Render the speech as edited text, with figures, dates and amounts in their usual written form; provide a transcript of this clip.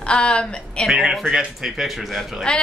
But you're going to forget to take pictures after like. I